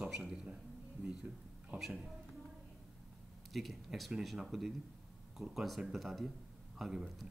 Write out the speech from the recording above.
Option दिख रहा है, वी के ऑप्शन है। ठीक है, एक्सप्लेनेशन आपको दे दी, कॉन्सेप्ट बता दिया, आगे बढ़ते हैं।